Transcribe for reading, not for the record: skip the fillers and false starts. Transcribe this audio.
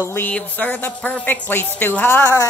Leaves are the perfect place to hide.